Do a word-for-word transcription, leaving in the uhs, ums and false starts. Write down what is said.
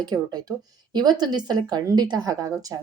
ಹೊರಟೋಯ್ತು. ಇವತ್ತೊಂದು ದಿವಸದಲ್ಲಿ ಖಂಡಿತ ಹಾಗಾಗೋ ಚಾನ್ಸ್.